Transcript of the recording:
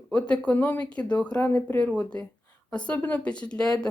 От экономики до охраны природы. Особенно впечатляет.